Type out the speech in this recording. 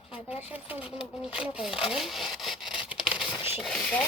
Arkadaşlar, sonra bunu bunun içine koyacağım. Bu şekilde.